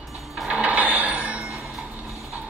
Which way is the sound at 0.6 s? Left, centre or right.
Right.